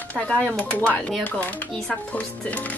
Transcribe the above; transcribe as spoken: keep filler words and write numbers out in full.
大家有冇好懷念呢一個이삭 토스트？